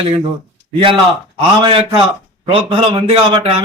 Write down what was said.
ఇవాళ ఆమె యొక్క ప్రోద్బలం ఉంది కాబట్టి ఆమె.